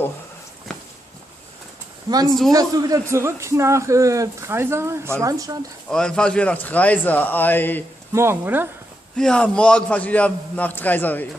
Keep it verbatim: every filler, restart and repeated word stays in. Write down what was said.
Wann fährst du wieder zurück nach äh, Treysa, Schwalmstadt? Und dann fahre ich wieder nach Treysa. Ei. Morgen, oder? Ja, morgen fahre ich wieder nach Treysa.